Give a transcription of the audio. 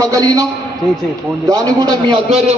ఇవ్వగలిగినాం. దాన్ని కూడా మీ ఆధ్వర్యం.